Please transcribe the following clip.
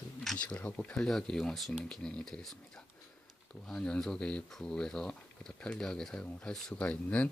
인식을 하고 편리하게 이용할 수 있는 기능이 되겠습니다. 또한 연속 AF에서 보다 편리하게 사용을 할 수가 있는.